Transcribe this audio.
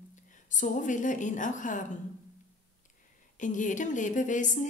So will er ihn auch haben. In jedem Lebewesen.